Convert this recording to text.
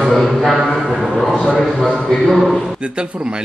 En cambio, pues lo que vamos a ver es más interior. De tal forma,